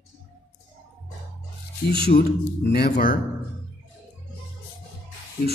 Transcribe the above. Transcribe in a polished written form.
You should never.